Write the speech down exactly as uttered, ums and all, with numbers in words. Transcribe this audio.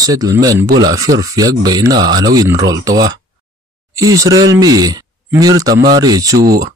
Settlement bula firfiak beihna a lo inrawlh tawh a. Israel mi Mir Tamari chu.